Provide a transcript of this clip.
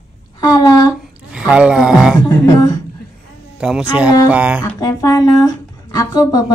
Halo. Halo. Kamu siapa? Aku Evano. Aku Bobo.